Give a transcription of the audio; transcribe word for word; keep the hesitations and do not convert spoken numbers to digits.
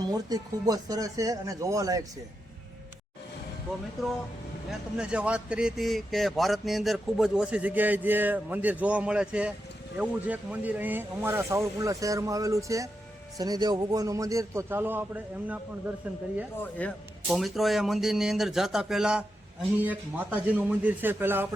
મૂર્તિ ખૂબ જ સરસ છે અને જોવાલાયક છે. તો મિત્રો, મેં તમને જે વાત કરી હતી કે ભારતની અંદર ખૂબ જ ઓછી જગ્યાએ જે મંદિર જોવા મળે છે, એવું જ એક મંદિર અહીં અમારા સાવરકુંડલા શહેરમાં આવેલું છે, શનિદેવ ભગવાનનું મંદિર. તો ચાલો આપણે એમના પણ દર્શન કરીએ. તો એ તો મિત્રો, એ મંદિરની અંદર જતા પહેલા અહીં એક માતાજીનું મંદિર છે. પહેલા આપણે.